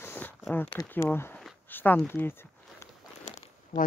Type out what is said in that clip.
Как его, штанги эти.